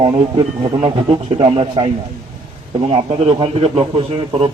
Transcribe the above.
অনভিপ্রেত ঘটনা ঘটুক সেটা আমরা চাই না। এবং আপনাদের ওখান থেকে ব্লক প্রশাসনের তরফ।